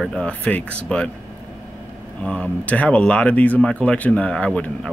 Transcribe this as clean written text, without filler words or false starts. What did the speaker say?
fakes, but to have a lot of these in my collection, I wouldn't.